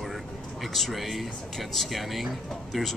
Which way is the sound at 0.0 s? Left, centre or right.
Centre.